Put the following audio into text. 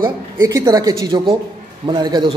एक ही तरह के चीज़ों को बनाने का। दोस्तों।